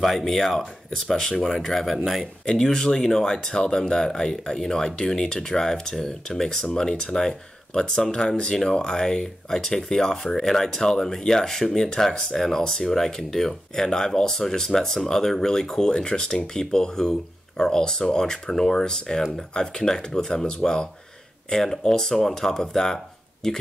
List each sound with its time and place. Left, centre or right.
0.0 s speech: centre
0.3 s speech: centre
2.4 s speech: left